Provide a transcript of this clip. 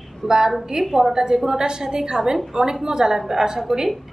বা রুটি, পরোটা যে কোনোটার সাথেই খাবেন, অনেক মজা লাগবে আশা করি।